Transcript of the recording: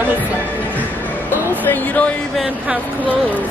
And you don't even have clothes.